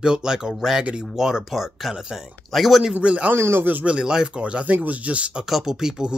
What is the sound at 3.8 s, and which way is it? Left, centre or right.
Speech, centre.